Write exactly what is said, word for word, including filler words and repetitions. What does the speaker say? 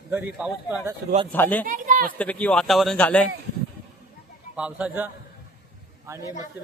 घरी. पाऊस पण आता सुरुवात झाले, मस्तपैकी वातावरण झालंय पावसाचं आणि मस्त.